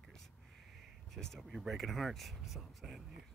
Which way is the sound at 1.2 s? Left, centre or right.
Centre.